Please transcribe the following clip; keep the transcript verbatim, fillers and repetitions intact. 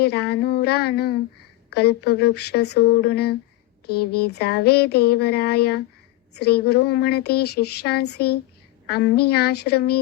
रानोरान कल्पवृक्ष सोडून केवी जावे देवराया. श्रीगुरु म्हणती शिष्यांसी, आम्ही आश्रमी.